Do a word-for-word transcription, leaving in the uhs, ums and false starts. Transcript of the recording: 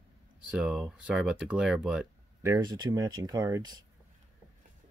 So, sorry about the glare, but there's the two matching cards.